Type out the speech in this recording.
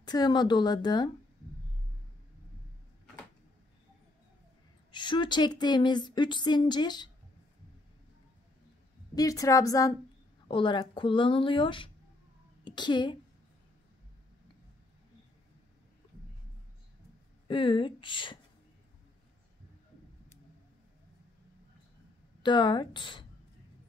Tığıma doladım. Şu çektiğimiz 3 zincir bir trabzan olarak kullanılıyor. 2 3 4.